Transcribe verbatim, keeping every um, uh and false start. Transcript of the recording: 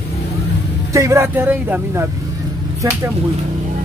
Cɛ, i bɛra terrain yira min na bi, fɛn tɛ mɔgɔ ye.